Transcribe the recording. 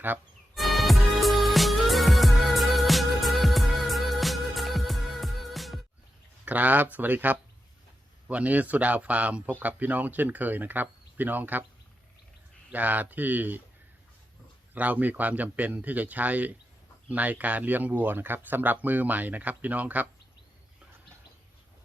ครับ ครับ สวัสดีครับ วันนี้สุดาฟาร์มพบกับพี่น้องเช่นเคยนะครับ พี่น้องครับ ยาที่เรามีความจำเป็นที่จะใช้ในการเลี้ยงวัวนะครับสำหรับมือใหม่นะครับ พี่น้องครับ